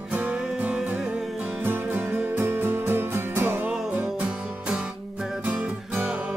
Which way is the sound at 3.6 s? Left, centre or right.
Right.